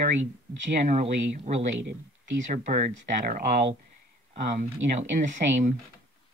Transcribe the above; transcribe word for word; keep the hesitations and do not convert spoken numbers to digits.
Very generally related. These are birds that are all, um, you know, in the same.